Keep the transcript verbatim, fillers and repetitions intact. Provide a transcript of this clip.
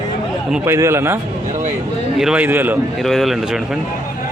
ముప్పై ఐదు వేలనా? ఇరవై ఐదు వేలు, ఇరవై ఐదు వేలు అండి. చూడండి ఫ్రెండ్.